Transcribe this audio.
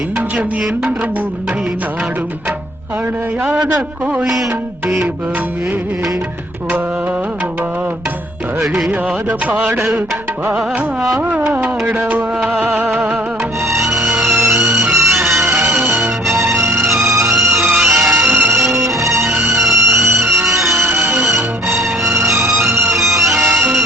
நெஞ்சம் என்றும் உன்னை நாடும் அணையாத கோயில் தீபமே வா வா, அழியாத பாடல் பாடவா.